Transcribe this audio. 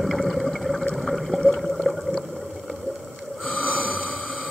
(no speech)